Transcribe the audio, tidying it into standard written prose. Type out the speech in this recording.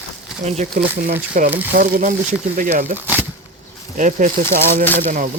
Önce kılıfından çıkaralım. Kargodan bu şekilde geldi. EPTT AVM'den aldım.